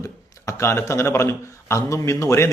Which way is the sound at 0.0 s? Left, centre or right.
Left.